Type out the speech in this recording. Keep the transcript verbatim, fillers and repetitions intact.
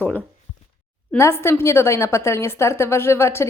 Sól. Następnie dodaj na patelnię starte warzywa, czyli